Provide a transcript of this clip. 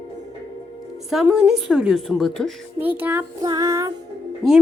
Sen bana ne söylüyorsun Batuş? Megaplan. Niye?